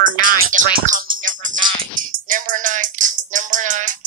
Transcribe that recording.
9. That's why they call me number 9. Number 9. Number 9.